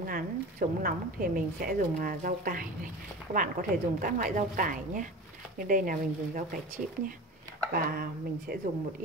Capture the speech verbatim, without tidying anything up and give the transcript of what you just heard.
Ngắn chống nóng thì mình sẽ dùng rau cải này. Các bạn có thể dùng các loại rau cải nhé. Nhưng đây là mình dùng rau cải chip nhé. Và mình sẽ dùng một ít.